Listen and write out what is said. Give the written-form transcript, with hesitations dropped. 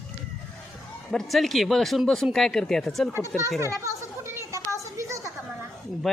बरं चल की, बसून बसून काय करते आता? चल कुठं तरी फिरव. पावसात कुठे नेता? पावसात भिजवता का मला?